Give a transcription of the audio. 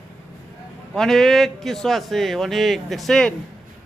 অনেক কিছু আছে, অনেক দেখছেন।